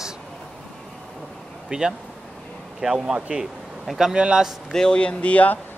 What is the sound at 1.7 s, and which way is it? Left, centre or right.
Speech, centre.